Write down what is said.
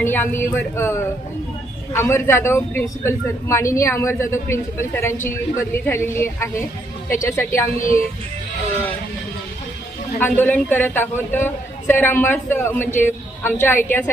आणि आम्ही अमर Jadhav principal sir, माननीय अमर जाधव प्रिन्सिपल सरांची बदली झालेली आहे, त्याच्यासाठी आम्ही आंदोलन करत आहोत. सर आम्हास म्हणजे आमच्या ITI.